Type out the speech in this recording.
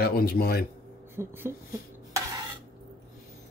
That one's mine.